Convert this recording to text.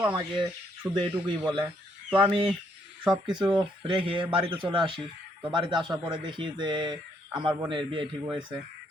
আমাকে শুধু এটুকুই বলে। তো আমি সব কিছু রেখে বাড়িতে চলে আসি। তো বাড়িতে আসার পরে দেখি যে আমার বোনের বিয়ে ঠিক হয়েছে।